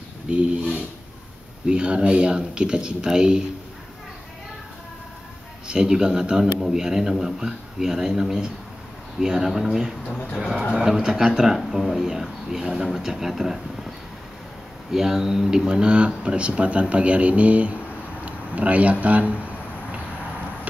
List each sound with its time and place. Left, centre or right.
0.3 s a man's voice: right
5.7 s a man's voice: centre